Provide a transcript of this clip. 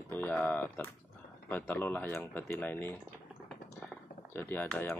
Itu ya bertelur lah yang betina ini. Jadi ada yang